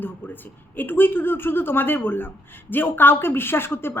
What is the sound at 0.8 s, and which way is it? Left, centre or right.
A woman's voice, left.